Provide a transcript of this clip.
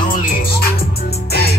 Loneliest. Hey.